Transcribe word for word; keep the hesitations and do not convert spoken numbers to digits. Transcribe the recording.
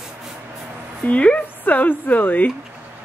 You're so silly.